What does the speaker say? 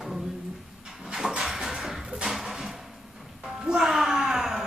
Wow!